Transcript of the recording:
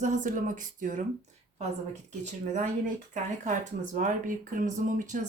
Hazırlamak istiyorum. Fazla vakit geçirmeden yine iki tane kartımız var. Bir kırmızı mum için.